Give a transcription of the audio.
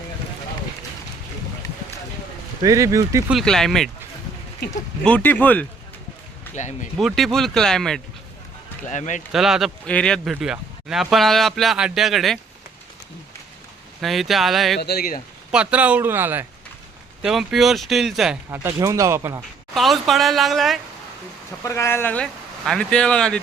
Very beautiful climate, beautiful climate. Beautiful climate. Climate. चला, आता एरियात भेटूया. आणि आपण आलो आपल्या अड्ड्याकडे. नाही, इथे आला एक पत्रा उडून आलाय, ते पण प्युअर स्टीलचा आहे. आता घेऊन जाऊ आपण. हा पाऊस पडायला लागलाय, छप्पर काढायला लागलाय आणि ते बघा.